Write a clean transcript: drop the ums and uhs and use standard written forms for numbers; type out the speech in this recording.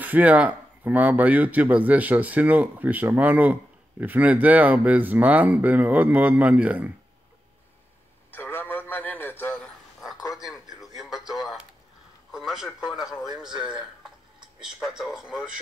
מופיע, כלומר ביוטיוב הזה שעשינו, כפי שאמרנו, לפני די הרבה זמן, ומאוד מאוד מעניין. טבלה מאוד מעניינת על הקודים, דילוגים בתורה. מה שפה אנחנו רואים זה משפט ארוך מאוד.